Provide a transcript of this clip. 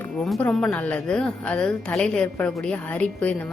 ரொம்ப ரொம்ப நல்லது. அதாவது தலையில் ஏற்படக்கூடிய அரிப்பு இந்த